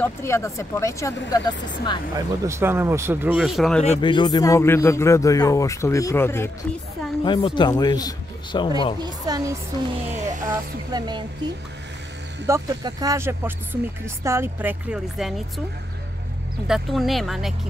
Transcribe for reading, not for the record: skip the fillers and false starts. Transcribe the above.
Dioptrija da se poveća, druga da se smanji. Ajmo da stanemo sa druge strane da bi ljudi mogli da gledaju ovo što vi prodajete. Ajmo tamo, samo malo. Prepisani su mi suplementi. Doktorka kaže, pošto su mi kristali prekrili zenicu, da tu nema neki